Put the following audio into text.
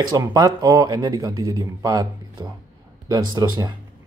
X4, oh N-nya diganti jadi 4 gitu. Dan seterusnya.